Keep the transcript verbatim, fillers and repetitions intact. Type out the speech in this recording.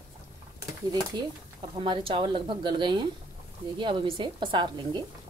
ये देखिए अब हमारे चावल लगभग गल गए हैं। देखिए अब हम इसे पसार लेंगे।